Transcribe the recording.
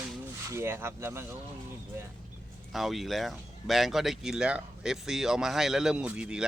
เพลียครับ แล้วมันก็หงุดหงิดด้วยอะ เอาอีกแล้ว แบงก็ได้กินแล้ว FC เอามาให้แล้วเริ่มหงุดหงิดอีกแล้ว